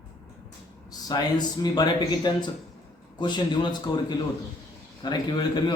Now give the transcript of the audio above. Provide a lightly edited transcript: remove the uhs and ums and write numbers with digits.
Science मी बऱ्यापैकी त्यांचं question देऊनच कवर केलं होतं, कारण की वेळ कमी.